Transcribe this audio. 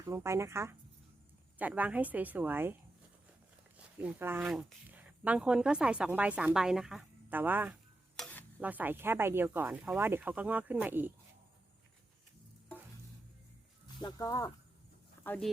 ลงไปนะคะ จัดวางให้สวยๆกึ่งกลาง บางคนก็ใส่2ใบ3ใบนะคะ แต่ว่า เราใส่แค่ใบเดียวก่อน เพราะว่าเดี๋ยวเขาก็งอกขึ้นมาอีก แล้วก็ เอาดิน